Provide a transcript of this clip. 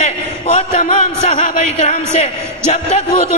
और तमाम सहाबा इकराम से जब तक वो।